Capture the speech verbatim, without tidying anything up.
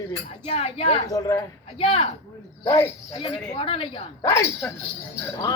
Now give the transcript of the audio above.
ஐயா ஐயா. ஏன் சொல்ற? ஐயா. டேய். ஐயா, நீ போடல ஐயா. டேய்.